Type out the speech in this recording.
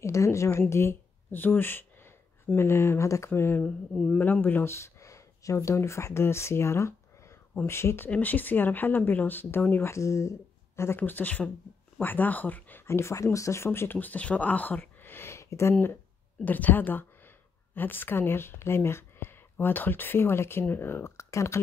إذا جاو عندي زوج من هذاك من l'ambulance، جاو داوني في واحد السيارة ومشيت، ماشي السيارة بحال l'ambulance، داوني واحد هذاك المستشفى واحد آخر، يعني في واحد المستشفى مشيت مستشفى آخر. إذا درت هاد scanner l'IRM ودخلت فيه، ولكن كان.